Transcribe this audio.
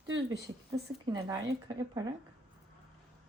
Düz bir şekilde sık iğneler yaparak.